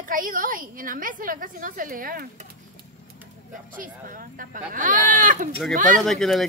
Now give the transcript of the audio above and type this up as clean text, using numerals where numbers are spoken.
Caído hoy, en la mezcla casi no se le da la chispa, está apagada. Lo que pasa es que la